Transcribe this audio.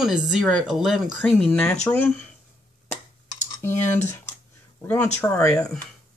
One is 011 Creamy Natural. And we're going to try it.